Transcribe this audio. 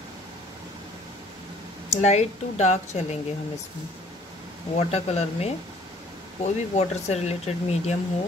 Light to dark चलेंगे हम इसमें। वाटर कलर में कोई भी वाटर से रिलेटेड मीडियम हो।